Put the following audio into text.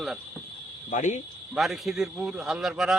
বাড়ি? বাড়ি খিদিরপুর, হালদারপাড়া।